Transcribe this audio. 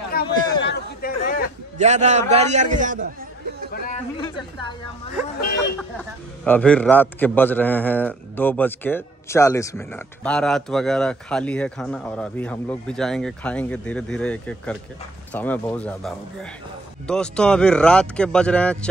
ज्यादा गाड़ी यार के ज्यादा। अभी रात के बज रहे हैं 2 बज के 40 मिनट। बारात वगैरह खाली है खाना, और अभी हम लोग भी जाएंगे खाएंगे धीरे धीरे एक एक करके। समय बहुत ज़्यादा हो गया है दोस्तों। अभी रात के बज रहे हैं।